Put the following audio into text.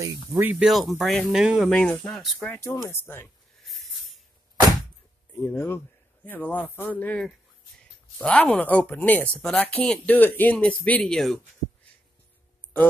Rebuilt and brand new. I mean, there's not a scratch on this thing. You know, we have a lot of fun there. But I want to open this, but I can't do it in this video.